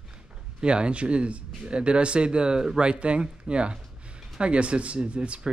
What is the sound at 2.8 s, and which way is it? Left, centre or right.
Speech, right.